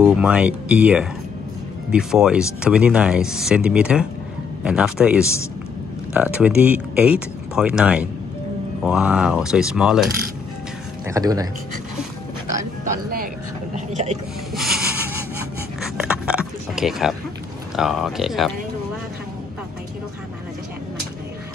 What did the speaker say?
My ear before is 29 centimeter and after is 28.9. Wow, so it's smaller. ไหนขอดูหน่อย ตอนแรกเขาหน้าใหญ่กว่า โอเคครับ อ๋อ โอเคครับ จะได้รู้ว่าครั้งต่อไปที่ลูกค้ามาเราจะใช้อันใหม่เลยค่ะ